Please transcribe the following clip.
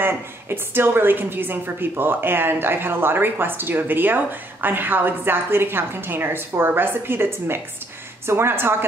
It's still really confusing for people, and I've had a lot of requests to do a video on how exactly to count containers for a recipe that's mixed. So we're not talking